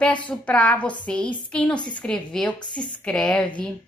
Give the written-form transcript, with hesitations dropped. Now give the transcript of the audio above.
Peço pra vocês, quem não se inscreveu, que se inscreve.